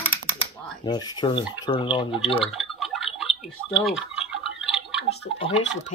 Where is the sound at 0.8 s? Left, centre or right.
Centre.